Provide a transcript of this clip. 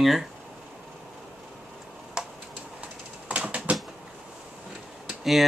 And